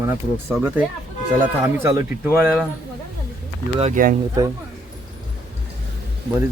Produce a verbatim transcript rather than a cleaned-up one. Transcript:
मनापूर्वक स्वागत आहे. चला, आता आम्ही चाललो टिटवाळ्याला. बघा, गँग होत आहे बरीच.